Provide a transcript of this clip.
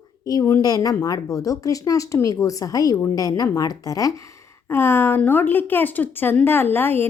ಈ ಉಂಡೆಯನ್ನು ಮಾಡ್ಬೋದು. ಕೃಷ್ಣಾಷ್ಟಮಿಗೂ ಸಹ ಈ ಉಂಡೆಯನ್ನು ಮಾಡ್ತಾರೆ. ನೋಡಲಿಕ್ಕೆ ಅಷ್ಟು ಚೆಂದ ಅಲ್ಲ.